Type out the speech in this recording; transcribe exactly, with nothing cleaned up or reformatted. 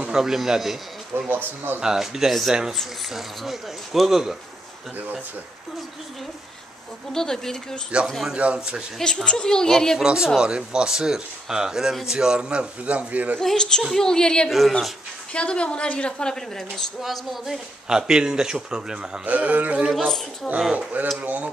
Problem nədir? Qoy baxsınlar. Hə, bir dənə zəhmət. Qoy, qoy, qoy. Eyvallah. Düzdür. Bunda da beli görürsünüz. Yaxından gəlin çəkin. Heç bu çox yol yeriyə bilmir. Bax, burası var, basır. Hə. Elə bir ciyarını birdən belə Bu heç çox yol yeriyə bilmir. Ölür. Piyada mən bunu hər yerə apara bilmirəm heç. Lazım olanda elə. Hə, belindəki o problemi həm də. Ölür. Bax, Onurğa sütun. o, elə bil onu.